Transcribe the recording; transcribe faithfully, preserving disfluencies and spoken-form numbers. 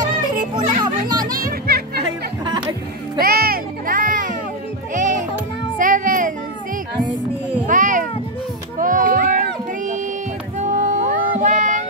Ten, nine, eight, seven, six, five, four, three, two, one.